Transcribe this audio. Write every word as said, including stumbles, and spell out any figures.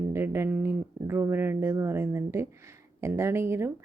Dining റൂമിലുണ്ട് എന്ന് പറയുന്നുണ്ട്. എന്താണെങ്കിലും.